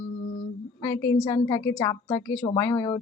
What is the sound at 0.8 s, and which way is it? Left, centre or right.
Speech, centre.